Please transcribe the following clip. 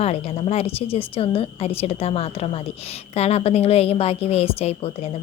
പാടില്ല. നമ്മൾ അരിച്ച് ജസ്റ്റ് ഒന്ന് അരിച്ചെടുത്താൽ മാത്രം മതി. കാരണം അപ്പം നിങ്ങൾ കഴിക്കും ബാക്കി വേസ്റ്റായി പോകത്തില്ല.